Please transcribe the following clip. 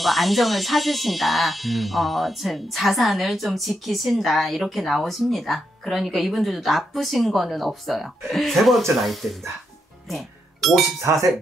안정을 찾으신다. 자산을 좀 지키신다. 이렇게 나오십니다. 그러니까 이분들도 나쁘신 거는 없어요. 세 번째 나이대입니다. 네. 54세.